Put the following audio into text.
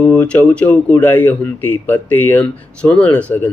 ચૌ ચૌ કુડાય હુંતી પત્તેયમ સોમાણ સગન.